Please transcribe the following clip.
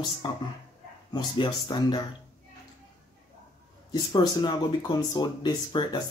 Must happen. Must be a standard. This person now go become so desperate that